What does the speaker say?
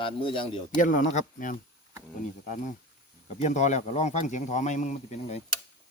ตาร์ทมืออย่างเดียว เปลี่ยนแล้วเนาะครับแม่นตัวนี้สตาร์ทมือก็เปลี่ยนท่อแล้วก็ลองฟังเสียงท่อไหมมึงมันจะเป็นยังไง